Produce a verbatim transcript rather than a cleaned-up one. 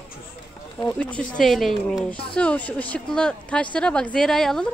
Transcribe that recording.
O üç yüz T L'ymiş. Su, şu ışıklı taşlara bak. Zehra'yı alalım.